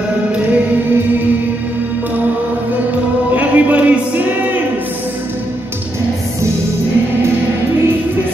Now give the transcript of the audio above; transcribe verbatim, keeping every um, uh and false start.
Name of the Lord. Everybody sings!